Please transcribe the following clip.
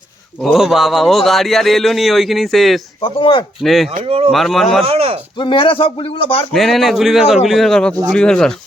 ও বাবা, ও গাড়ি আর এলো নি, ওইখানেই শেষ। পাপু মার। নে, মার মার মার। তুই মেরে সব গুলিগুলো বার। নে নে নে, গুলি বের কর, গুলি বের কর বাপু, গুলি বের কর।